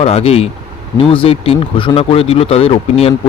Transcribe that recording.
আগেই নিউজ 18 ঘোষণা করে দিল তাদের ওপিনিয়ন।